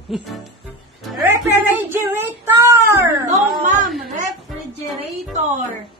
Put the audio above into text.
Refrigerator! No, ma'am. Refrigerator.